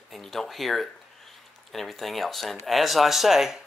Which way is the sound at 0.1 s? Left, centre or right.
Centre.